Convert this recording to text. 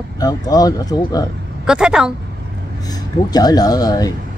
Đâu có thuốc đó. Có thích không? Thuốc chởi lợ rồi.